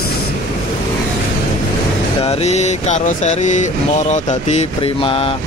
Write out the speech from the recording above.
Dari karoseri Morodadi Prima